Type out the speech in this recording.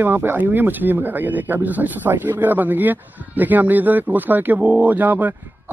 वहाँ पे आई हुई है मछली वगैरह। ये देखिए अभी तो सारी सोसाइटी वगैरह बन गई है, लेकिन हमने इधर क्रॉस करके वो जहाँ पर।